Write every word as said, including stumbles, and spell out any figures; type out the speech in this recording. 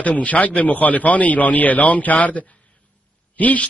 موشک به مخالفان ایرانی اعلام کرد هیچ.